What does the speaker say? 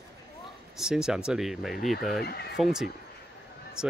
欣赏这里美丽的风景。这。